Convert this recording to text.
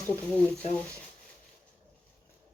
Тут вулиця ось.